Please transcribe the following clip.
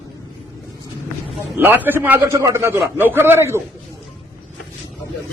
लाज कशी मादरचोद वाटत नाही तुला? नोकरदार आहे की तू?